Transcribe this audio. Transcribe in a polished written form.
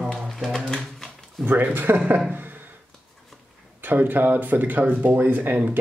Oh, damn. Rip. Code card for the code boys and